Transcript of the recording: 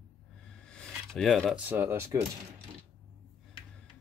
So yeah, that's good.